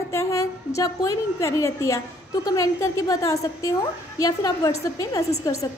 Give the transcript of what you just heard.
रहता है या कोई भी इंक्वायरी रहती है तो कमेंट करके बता सकते हो या फिर आप व्हाट्सएप पे मैसेज कर सकते।